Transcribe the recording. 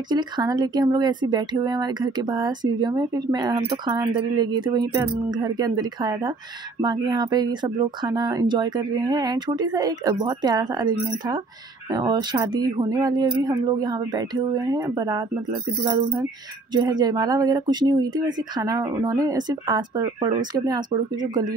Actually खाना लेके हम लोग ऐसे ही बैठे हुए हैं हमारे घर के बाहर सीढ़ियों में। फिर हम तो खाना अंदर ही ले गए थे, वहीं पे घर के अंदर ही खाया था। बाकी यहाँ पे ये सब लोग खाना एंजॉय कर रहे हैं। एंड छोटी सा एक बहुत प्यारा सा अरेंजमेंट था और शादी होने वाली है अभी। हम लोग यहाँ पे बैठे हुए हैं। बारात मतलब कि दूल्हा दुल्हन जो है जयमाला वगैरह कुछ नहीं हुई थी, वैसे खाना उन्होंने सिर्फ आस पड़ोस के, अपने आस पड़ोस की जो गली।